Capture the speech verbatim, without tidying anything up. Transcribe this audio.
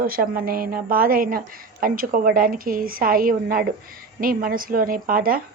సంతోషమైనా బాధ అయినా పంచుకోవడానికి ఈ సాయి ఉన్నాడు. నీ మనసులోని బాధ.